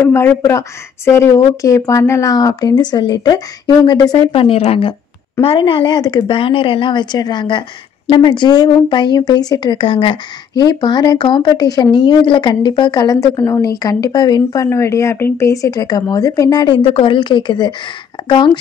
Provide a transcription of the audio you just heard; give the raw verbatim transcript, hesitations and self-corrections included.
மழுப்புறான். சரி ஓகே பண்ணலாம் அப்படின்னு சொல்லிட்டு இவங்க டிசைட் பண்ணிடுறாங்க. மறுநாளே அதுக்கு பேனர் எல்லாம் வச்சிடுறாங்க. நம்ம ஜேவும் பையும் பேசிகிட்டு இருக்காங்க. ஏய் பாரு காம்படிஷன், நீயும் இதில் கண்டிப்பாக கலந்துக்கணும், நீ கண்டிப்பாக வின் பண்ணுவடி அப்படின்னு பேசிகிட்டு இருக்கும் போது பின்னாடி இந்த குரல் கேட்குது. காங்.